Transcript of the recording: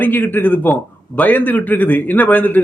நடுங்கிக்கிட்டு இருக்குது, இப்போ பயந்துகிட்டு இருக்குது. என்ன பயந்துட்டு?